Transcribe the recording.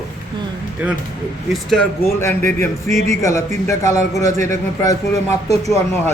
এবার star gold and radium 3D colour, তিনটা colour করে আছে। এটা কোনো প্রাইস পড়বে মাত্র 54,000।